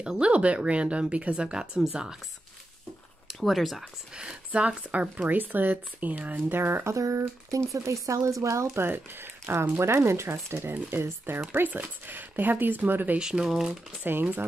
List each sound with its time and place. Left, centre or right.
0.2 s speech: right
3.4 s speech: centre
4.5 s speech: right
6.5 s speech: right
6.9 s speech: right
8.7 s speech: right
11.5 s speech: right
13.2 s speech: centre
14.0 s speech: right